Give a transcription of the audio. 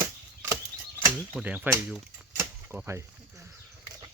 เออมดแดงไฟอยู่ กอไผ่